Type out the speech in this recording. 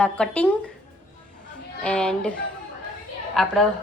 Cutting and આપણો.